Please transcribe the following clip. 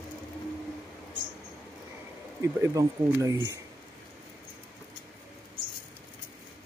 Iba-ibang kulay.